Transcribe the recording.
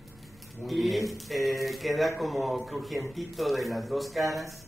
Y queda como crujientito de las dos caras.